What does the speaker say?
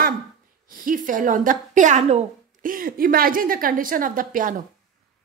He fell on the piano. Imagine the condition of the piano.